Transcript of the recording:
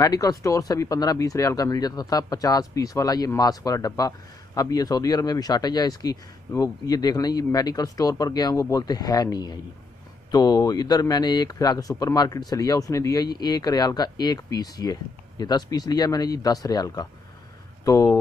Medical store से भी 15-20 रियाल का मिल जाता था 50 पीस वाला ये मास्क वाला डब्बा। अब ये सऊदी अरब में भी शॉर्टेज है इसकी, वो ये देख लें, ये मेडिकल स्टोर पर गया वो बोलते है नहीं है जी। तो इधर मैंने एक फिर आके सुपर मार्केट से लिया, उसने दिया ये 1 रियाल का एक पीस, ये 10 पीस लिया मैंने जी 10 रियाल का। तो।